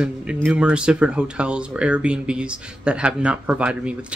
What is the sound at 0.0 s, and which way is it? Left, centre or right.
Speech, centre.